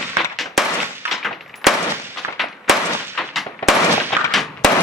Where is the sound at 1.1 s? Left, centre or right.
Centre.